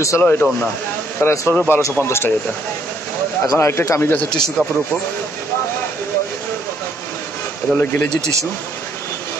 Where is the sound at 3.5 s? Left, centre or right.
Left.